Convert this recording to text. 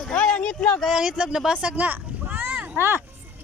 Ay, ang itlog nabasag nga. Ah.